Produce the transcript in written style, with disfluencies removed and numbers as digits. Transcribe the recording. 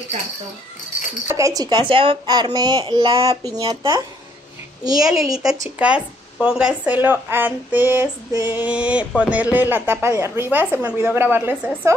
Cartón. Ok, chicas, ya armé la piñata. Y el hilito, chicas, pónganselo antes de ponerle la tapa de arriba. Se me olvidó grabarles eso.